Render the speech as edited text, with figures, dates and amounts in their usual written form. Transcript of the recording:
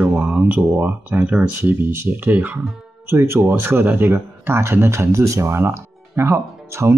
往左，在这儿起笔写这一行，最左侧的这个大臣的臣字写完了，然后从。